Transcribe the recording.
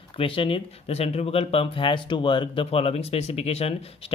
Question is, the centrifugal pump has to work the following specification.